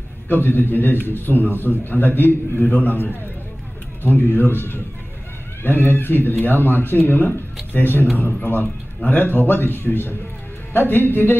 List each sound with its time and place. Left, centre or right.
0.3 s a man's voice: left
9.1 s a man's voice: left